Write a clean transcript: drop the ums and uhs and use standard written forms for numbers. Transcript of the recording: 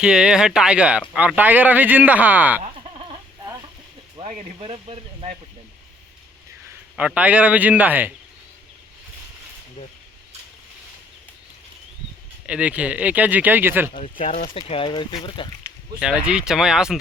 ये है टाइगर और टाइगर अभी जिंदा. हाँ. वाघाने बरोबर नाही फुटलेलं. और टाइगर अभी जिंदा है. ये देखिए, ये क्या जी, क्या घे, चल. 4 वाजता खेळायला जायचं बरं का. खेळायची इच्छा माही असून.